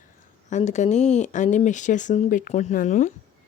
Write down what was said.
అందుకని అన్నీ మిక్స్ చేసుకుని పెట్టుకుంటున్నాను.